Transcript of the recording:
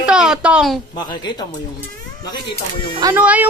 Ito, tong. Makikita mo yung Ano ay yung